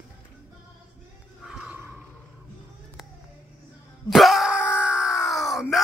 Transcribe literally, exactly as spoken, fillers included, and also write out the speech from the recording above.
Boom!